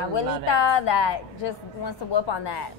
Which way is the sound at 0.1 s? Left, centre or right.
Left.